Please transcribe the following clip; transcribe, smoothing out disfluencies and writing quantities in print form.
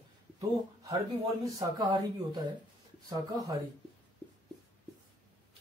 तो herbivore means शाकाहारी भी होता है, शाकाहारी।